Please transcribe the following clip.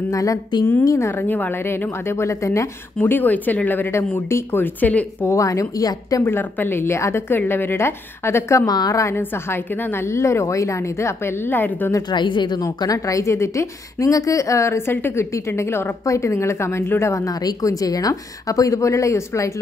നല്ല തിങ്ങി നിറഞ്ഞ് വളരാനും അതേപോലെ തന്നെ മുടി കൊഴിച്ചിലുള്ളവരുടെ മുടി കൊഴിച്ചൽ പോവാനും ഈ അറ്റം പിളർപ്പല്ലില്ലേ അതൊക്കെ ഉള്ളവരുടെ അതൊക്കെ മാറാനും സഹായിക്കുന്ന നല്ലൊരു ഓയിലാണിത്. അപ്പോൾ എല്ലാവരും ഇതൊന്ന് ട്രൈ ചെയ്ത് നോക്കണം. ട്രൈ ചെയ്തിട്ട് നിങ്ങൾക്ക് റിസൾട്ട് കിട്ടിയിട്ടുണ്ടെങ്കിൽ ഉറപ്പായിട്ട് നിങ്ങൾ കമൻറ്റിലൂടെ വന്ന് അറിയിക്കുകയും ചെയ്യണം. അപ്പോൾ ഇതുപോലുള്ള യൂസ്ഫുൾ ആയിട്ടുള്ള